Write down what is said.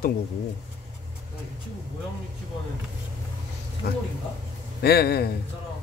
거고. 유튜브 모형 유튜버는 생놀인가? 예. 그 사람.